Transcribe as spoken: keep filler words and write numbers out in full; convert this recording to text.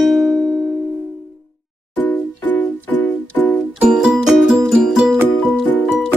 (no speech)